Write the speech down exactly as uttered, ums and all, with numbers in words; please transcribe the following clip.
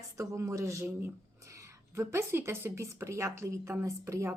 Текстовому режимі. Виписуйте собі сприятливі та несприятливі.